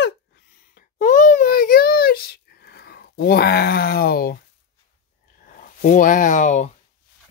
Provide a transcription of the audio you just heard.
Oh my gosh! Wow. Wow.